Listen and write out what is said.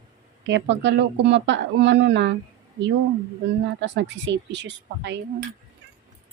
Kaya pagka umano na, yun, dun na. Tapos nagsisafety shoes pa kayo.